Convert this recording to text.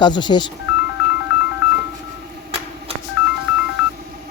কাজও শেষ।